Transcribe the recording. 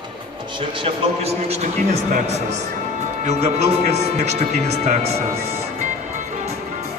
Šerkščiaplaukis nykštukinis taksas, ilgaplaukis nykštukinis taksas.